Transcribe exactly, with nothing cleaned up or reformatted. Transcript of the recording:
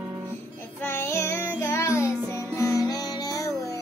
If I you girl, listen,